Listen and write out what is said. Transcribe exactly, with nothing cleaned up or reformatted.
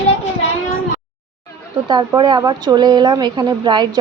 তো তারপরে আবার চলে এলাম এখানে ব্রাইড।